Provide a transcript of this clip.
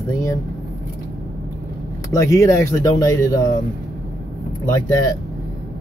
Then, like, he had actually donated like that.